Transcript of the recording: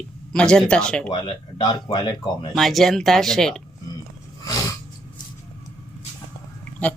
Magenta shade. Violet, dark violet combination. Magenta shade.